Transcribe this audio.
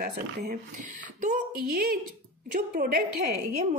सकते हैं। तो ये जो प्रोडक्ट है ये।